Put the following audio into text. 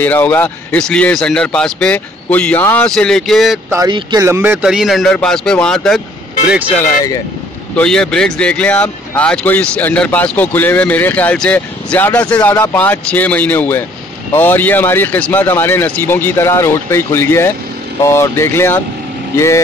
रहा होगा, इसलिए इस अंडरपास पे कोई यहाँ से लेके तारीख के लंबे तरीन अंडरपास पे वहाँ तक ब्रेक्स लगाए गए। तो ये ब्रेक्स देख लें आप, आज कोई इस अंडरपास को खुले हुए मेरे ख्याल से ज़्यादा से ज़्यादा 5-6 महीने हुए हैं और ये हमारी किस्मत हमारे नसीबों की तरह रोड पे ही खुल गया है। और देख लें आप, ये।